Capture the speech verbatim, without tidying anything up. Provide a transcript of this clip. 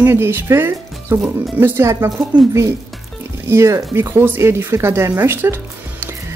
Die ich will. So müsst ihr halt mal gucken, wie ihr, wie groß ihr die Frikadellen möchtet.